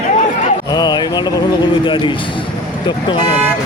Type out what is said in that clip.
হ্যাঁ, এই মালটা পছন্দ করবি তুই, দিস টক।